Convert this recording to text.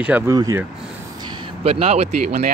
Deja vu here. But not with the, when they